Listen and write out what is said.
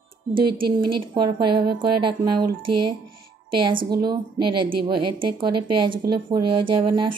2-3 minute পর পর এভাবে করে ঢাকনা উল্টিয়ে পেঁয়াজগুলো নেড়ে দিব। এতে করে পেঁয়াজগুলো পুড়েও যাবে না।